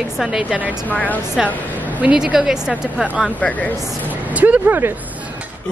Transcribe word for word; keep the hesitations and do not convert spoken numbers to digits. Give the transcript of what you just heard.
Sunday dinner tomorrow, so we need to go get stuff to put on burgers. To the produce.